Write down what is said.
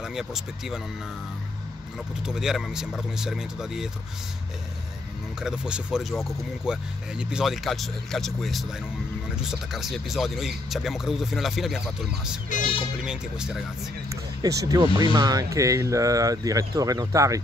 Dalla mia prospettiva non ho potuto vedere, ma mi è sembrato un inserimento da dietro. Non credo fosse fuori gioco. Comunque gli episodi, il calcio è questo, dai, non è giusto attaccarsi agli episodi. Noi ci abbiamo creduto fino alla fine, abbiamo fatto il massimo, per cui complimenti a questi ragazzi. E sentivo prima anche il direttore Notari.